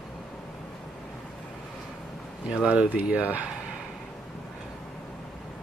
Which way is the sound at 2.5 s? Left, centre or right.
Right.